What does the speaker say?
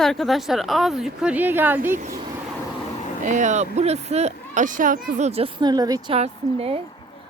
Arkadaşlar az yukarıya geldik. Burası Aşağı Kızılca sınırları içerisinde.